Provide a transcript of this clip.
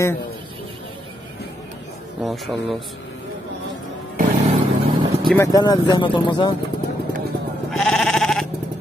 Maşallah olsun. Qiymətləri nədir zəhmət olmasa?